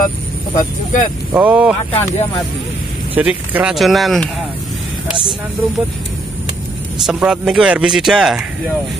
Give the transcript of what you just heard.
Obat suket. Oh. Makan dia mati. Jadi keracunan. Nah, keracunan rumput. Semprot niku herbisida. Iya.